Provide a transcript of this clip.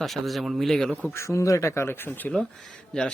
তার সাথে যেমন মিলে গেল, খুব সুন্দর একটা কালেকশন ছিল। যারা